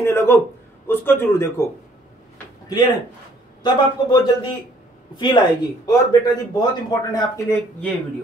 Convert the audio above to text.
लगो उसको जरूर देखो, क्लियर है? तब आपको बहुत जल्दी फील आएगी। और बेटा जी बहुत इंपॉर्टेंट है आपके लिए ये वीडियो।